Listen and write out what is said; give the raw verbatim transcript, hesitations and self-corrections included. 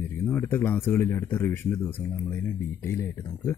അടുത്ത ക്ലാസ്സുകളിൽ, അടുത്ത റിവിഷന്റെ ദിവസങ്ങളിൽ നമ്മളതിനെ ഡീറ്റെയിൽ ആയിട്ട് നമുക്ക്.